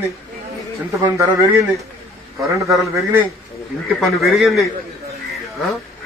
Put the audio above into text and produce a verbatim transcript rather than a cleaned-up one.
చింతపండు ధర పెరిగింది, కరెంటు ధరలు పెరిగినాయి, ఇంటి పన్ను పెరిగింది. ఆ?